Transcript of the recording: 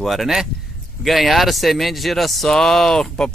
Agora, né? Ganharam semente de girassol.